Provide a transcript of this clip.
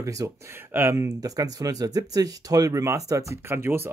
Wirklich so. Das Ganze ist von 1970, toll remastered, sieht grandios